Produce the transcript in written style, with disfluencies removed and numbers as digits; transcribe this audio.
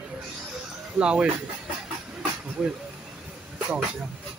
辣味的口味的燥香。